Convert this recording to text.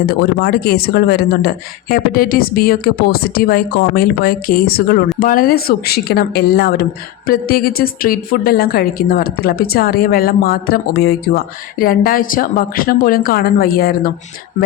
ഒരുപാട് കേസുകൾ വരുന്നുണ്ട്. ഹെപ്പറ്റൈറ്റിസ് ബി ഒക്കെ പോസിറ്റീവായി കോമയിൽ പോയ കേസുകളുണ്ട്. വളരെ സൂക്ഷിക്കണം എല്ലാവരും. പ്രത്യേകിച്ച് സ്ട്രീറ്റ് ഫുഡെല്ലാം കഴിക്കുന്നവർ തിളപ്പിച്ചാറിയ വെള്ളം മാത്രം ഉപയോഗിക്കുക. 2 ആഴ്ച ഭക്ഷണം പോലും കാണാൻ വയ്യായിരുന്നു.